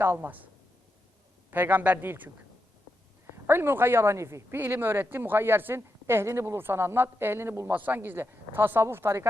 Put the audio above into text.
Almaz. Peygamber değil çünkü. İlmün hayyarani fih. Bir ilim öğretti, muhayyersin. Ehlini bulursan anlat, ehlini bulmazsan gizle. Tasavvuf tarikat.